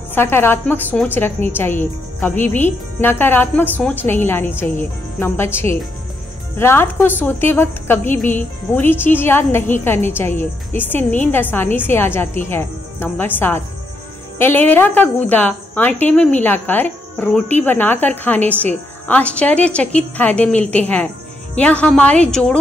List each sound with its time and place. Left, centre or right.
0.1 s a woman's voice: centre